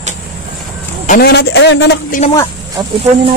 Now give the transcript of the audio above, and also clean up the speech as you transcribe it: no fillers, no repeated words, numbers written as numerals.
Ano yan natin? Ayan, anak, tingnan mo nga. At ipunin natin.